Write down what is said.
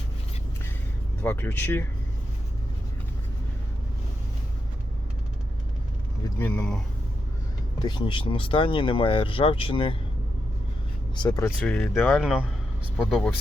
Два ключі. В відмінному технічному стані, немає ржавчини. Все працює ідеально. Сподобався.